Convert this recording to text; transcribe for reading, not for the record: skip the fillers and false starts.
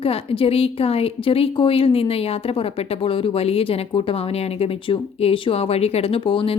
ജെറീക്കോയിൽ നിന്ന് യാത്ര പുറപ്പെട്ടപ്പോൾ ഒരു വലിയ ജനക്കൂട്ടം അവനെ അനുഗമിച്ചു. യേശു ആ വഴി കടന്നു പോകുന്ന.